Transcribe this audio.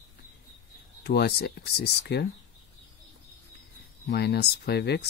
Twice x square minus 5x.